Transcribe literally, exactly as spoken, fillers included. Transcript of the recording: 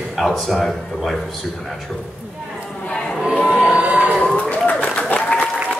Outside the life of Supernatural?